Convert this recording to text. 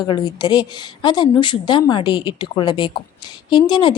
ಇದ್ದರೆ ಅದನ್ನು ಶುದ್ಧ ಮಾಡಿ ಇಟ್ಟುಕೊಳ್ಳಬೇಕು. ಹಿಂದಿನ.